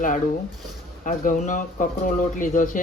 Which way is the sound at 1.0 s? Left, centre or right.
Left.